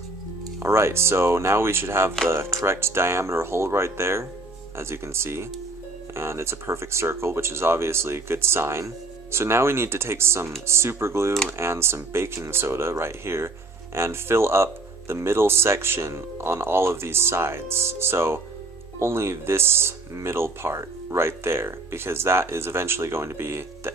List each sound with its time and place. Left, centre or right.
0.6 s speech: right